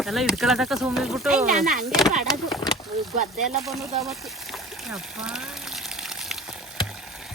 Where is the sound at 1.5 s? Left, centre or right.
Right.